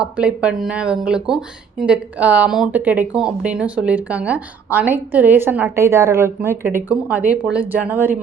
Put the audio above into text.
Apply பண்ணவங்களுக்கும் இந்த amount கிடைக்கும் அப்படின்னு சொல்லியிருக்காங்க. அனைத்து ரேஷன் அட்டைதாரர்களுக்குமே கிடைக்கும். அதே போல் ஜனவரி.